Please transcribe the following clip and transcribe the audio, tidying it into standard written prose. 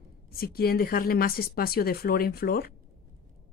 Si quieren dejarle más espacio de flor en flor.